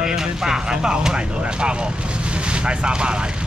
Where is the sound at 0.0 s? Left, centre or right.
Centre.